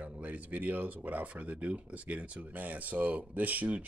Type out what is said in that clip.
On the latest videos. Without further ado, let's get into it. Man, so this shoe